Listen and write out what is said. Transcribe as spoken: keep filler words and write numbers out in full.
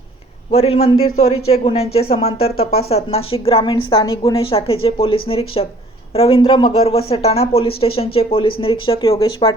वरील मंदिर चोरीचे गुन्ह्यांचे समांतर तपासात नाशिक ग्रामीण स्थानिक गुन्हे शाखेचे पोलीस निरीक्षक रवींद्र मगर व सटाणा पोलीस स्टेशनचे पोलीस निरीक्षक योगेश पाटील.